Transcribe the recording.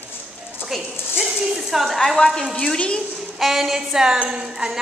Okay, this piece is called I Walk in Beauty, and it's a